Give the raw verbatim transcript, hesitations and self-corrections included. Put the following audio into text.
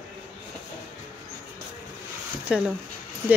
चलो।